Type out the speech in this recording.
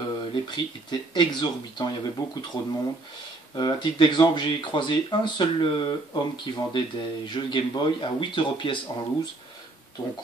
Les prix étaient exorbitants, il y avait beaucoup trop de monde. À titre d'exemple, j'ai croisé un seul homme qui vendait des jeux Game Boy à 8 € pièce en loose. Donc